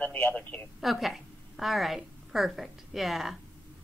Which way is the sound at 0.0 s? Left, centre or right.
Left.